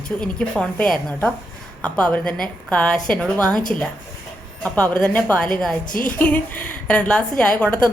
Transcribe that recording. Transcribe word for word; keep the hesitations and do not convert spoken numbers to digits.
എനിക്ക് ഫോൺ പേ ആയിരുന്നു കേട്ടോ. അപ്പോൾ അവർ തന്നെ കാശ് എന്നോട് വാങ്ങിച്ചില്ല. അപ്പോൾ അവർ തന്നെ പാല് കാച്ചി രണ്ട് ഗ്ലാസ് ചായ കൊണ്ടു തന്നു.